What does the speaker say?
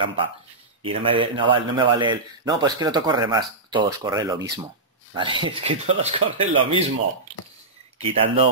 Trampa. Y no me vale el: "No, pues que el otro corre más". Todos corren lo mismo, ¿vale? Es que todos corren lo mismo. Quitando.